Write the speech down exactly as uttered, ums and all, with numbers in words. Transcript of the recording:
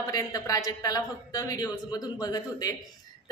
पर्यंत प्राजक्ताला फक्त व्हिडिओजमधून बघत होते.